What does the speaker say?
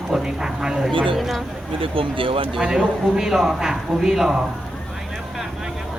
คนนี้ค่ะ มาเลยมาเลย มีแต่กลมเดียววันเดียว มาเลยลูกครูบี้รอค่ะครูบี้รอ